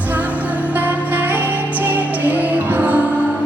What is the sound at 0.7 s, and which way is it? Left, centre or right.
Music, right.